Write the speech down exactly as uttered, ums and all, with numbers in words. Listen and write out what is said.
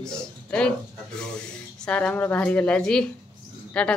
ଏଇ ସାର୍ ଆମର ବାହାରିଗଲେ ଆଜି। ଟାଟା।